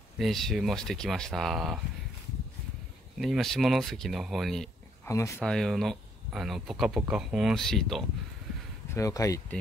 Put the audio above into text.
練習もしてきました。で、今下関の方にハムスター用のポカポカ保温シート、それを買い行って。